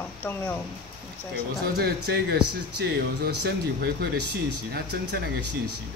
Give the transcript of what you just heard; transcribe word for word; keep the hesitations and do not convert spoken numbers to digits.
都没有。对，我说这个这个是借由说身体回馈的讯息，它侦测那个讯息。